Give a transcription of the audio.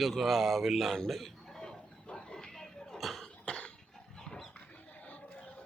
ఇది ఒక విల్లా అండి.